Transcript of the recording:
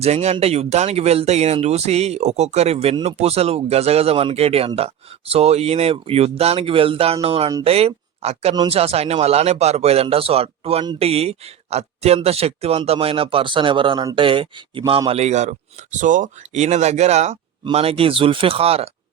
జంగ్ అంటే యుద్ధానికి వెళ్తే ఈయనను చూసి ఒక్కొక్కరి వెన్నుపూసలు గజగజ వణికేటి అంట. సో ఈయన యుద్ధానికి వెళ్తాను అంటే అక్కడి నుంచి ఆ సైన్యం అలానే పారిపోయేదంట. సో అటువంటి అత్యంత శక్తివంతమైన పర్సన్ ఎవరనంటే ఇమాం అలీ గారు. సో ఈయన దగ్గర మనకి జుల్ఫిఖార్.